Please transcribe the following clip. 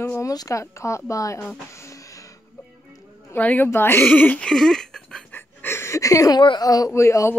Almost got caught by riding a bike. And we all.